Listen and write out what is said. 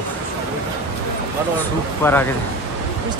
Super ಆಗಿದೆ.